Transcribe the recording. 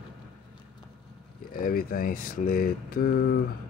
Get everything slid through.